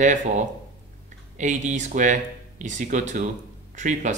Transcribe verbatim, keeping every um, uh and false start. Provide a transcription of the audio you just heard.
Therefore, A D square is equal to three plus